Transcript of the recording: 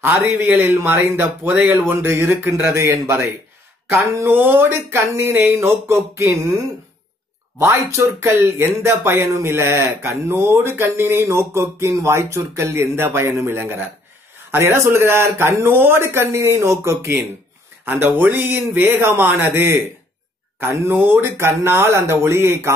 அறிவியலில் மறைந்த புதையல் ஒன்று இருக்கின்றது என்பதை. கண்ணோடு கண்ணினை நோக்கொக்கின் வாய்ச்சொற்கள் எந்த பயனும் இல்ல. கண்ணோடு கண்ணினை நோக்கொக்கின் வாய்ச்சொற்கள் எந்த பயனும் இல்லைங்கிறார். அது என்ன சொல்லுகிறார்? கண்ணோடு கண்ணினை நோக்கொக்கின், அந்த ஒளியின் வேகமானது கண்ணோடு கண்ணால் அந்த ஒளியை